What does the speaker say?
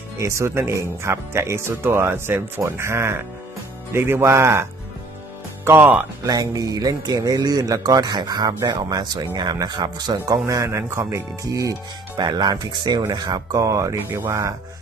ASUS นั่นเองครับ จาก ASUS ตัว Zenfone 5 เรียกได้ว่า ก็แรงดีเล่นเกมได้ลื่น แล้วก็ถ่ายภาพได้ออกมาสวยงามนะครับ ส่วนกล้องหน้านั้นความละเอียดอยู่ที่ 8 ล้านพิกเซลนะครับ ก็เรียกได้ว่า